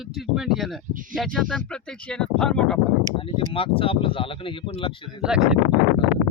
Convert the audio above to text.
Treatment घेणं याच्यात आणि प्रत्यक्ष येण्यात फार मोठा फरक आहे. आणि ते मागचं आपलं झालं का नाही हे पण लक्षात येतं. लक्षात.